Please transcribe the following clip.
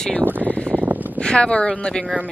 To have our own living room.